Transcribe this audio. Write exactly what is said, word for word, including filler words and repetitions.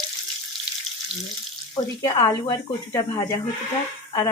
ওদিকে আলু আর কচুটা ভাজা হতে থাক আর।